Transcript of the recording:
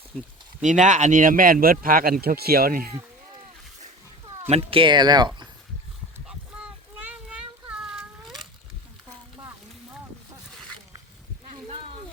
นี่นะ อันนี้นะแม่นเบิดผักอันเขียวๆ นี่ มันแก่แล้ว